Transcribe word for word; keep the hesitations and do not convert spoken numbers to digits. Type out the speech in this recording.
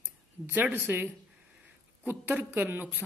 जड़ से कुतर कर नुकसान।